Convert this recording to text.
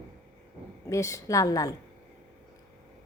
বেশ লাল লাল।